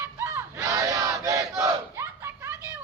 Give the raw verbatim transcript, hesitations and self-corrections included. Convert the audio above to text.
ನ್ಯಾಯ ಬೇಕು. ಯಾತಕ್ಕಾಗಿ?